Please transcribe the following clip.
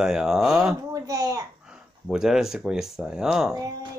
모자요. 모자를 쓰고 있어요.